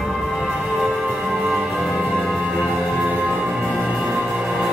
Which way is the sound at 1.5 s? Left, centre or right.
Centre.